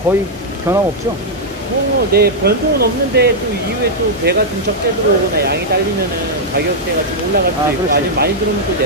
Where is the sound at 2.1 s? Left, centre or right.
Right.